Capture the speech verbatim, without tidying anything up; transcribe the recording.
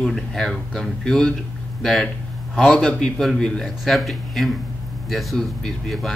Would have confused that how the people will accept him, Jesus, peace be upon.